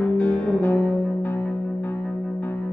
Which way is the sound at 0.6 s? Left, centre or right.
Left.